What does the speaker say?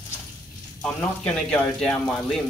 I'm not going to go down my limb.